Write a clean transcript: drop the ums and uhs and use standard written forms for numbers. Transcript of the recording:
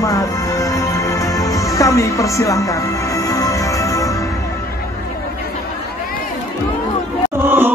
Kami persilahkan.